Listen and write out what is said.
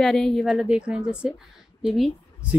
प्यारे हैं। ये वाला देख रहे हैं जैसे, ये भी।